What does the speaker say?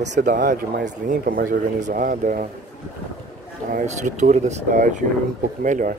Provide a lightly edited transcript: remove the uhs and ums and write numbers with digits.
A cidade mais limpa, mais organizada, a estrutura da cidade um pouco melhor.